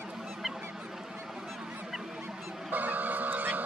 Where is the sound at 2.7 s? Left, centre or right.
Right.